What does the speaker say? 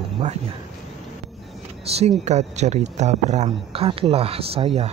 Rumahnya. Singkat cerita, berangkatlah saya.